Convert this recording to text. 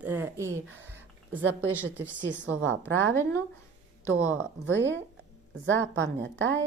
І запишете всі слова правильно, то ви запам'ятаєте.